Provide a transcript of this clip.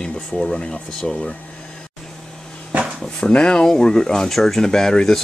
Before running off the solar. But for now, we're charging the battery. This